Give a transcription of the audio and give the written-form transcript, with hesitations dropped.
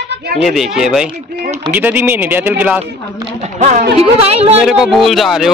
ये देखिए भाई, गीता दी मैं नहीं दिया तेल गिलास, मेरे को भूल जा रहे हो।